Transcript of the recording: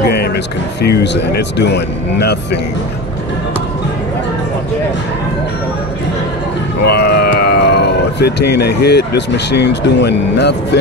Game is confusing. It's doing nothing. Wow, 15 a hit. This machine's doing nothing.